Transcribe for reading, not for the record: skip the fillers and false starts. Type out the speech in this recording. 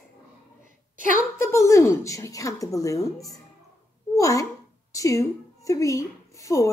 Count the balloons. Shall we count the balloons? 1, 2, 3, 4.